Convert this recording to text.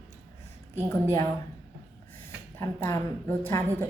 กินคนเดียว ทำตามรสชาติที่ตัว